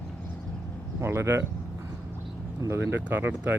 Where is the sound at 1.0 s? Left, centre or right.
Right.